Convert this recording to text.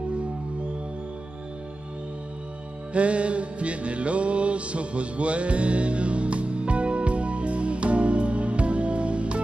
Él tiene los ojos buenos.